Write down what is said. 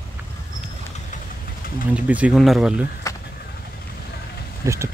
మంచి బిజీగా ఉన్నారు వాళ్ళు. జస్ట్.